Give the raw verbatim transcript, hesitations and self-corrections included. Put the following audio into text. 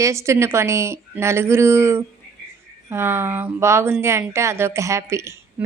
చేస్తున్న పని నలుగురు బాగుంది అంటే అదొక హ్యాపీ.